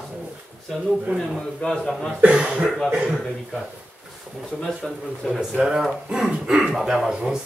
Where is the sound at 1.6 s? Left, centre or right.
Centre.